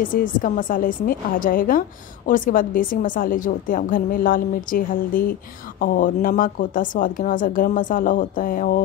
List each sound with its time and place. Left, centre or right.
0.0 s a woman's voice: left